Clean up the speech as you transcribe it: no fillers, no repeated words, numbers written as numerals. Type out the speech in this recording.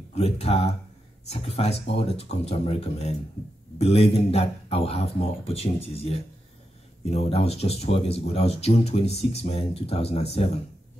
Great car, sacrificed all that to come to America, man, believing that I'll have more opportunities here. You know, that was just 12 years ago. That was June 26, man, 2007.